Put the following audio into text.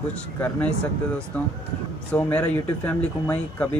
कुछ कर नहीं सकते दोस्तों। सो मेरा यूट्यूब फैमिली को मैं कभी।